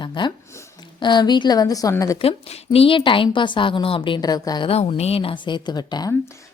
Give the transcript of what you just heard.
வீட்டில் வந்து சொன்னதுக்கு, நீயே டைம் பாஸ் ஆகணும் அப்படின்றதுக்காக தான் உன்னையே நான் சேர்த்து விட்டேன்.